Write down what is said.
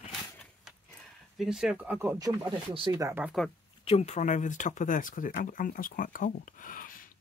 If you can see, I've got a jumper. I don't know if you'll see that, but I've got a jumper on over the top of this because I was quite cold.